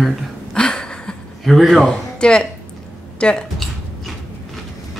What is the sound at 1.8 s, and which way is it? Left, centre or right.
Speech, centre.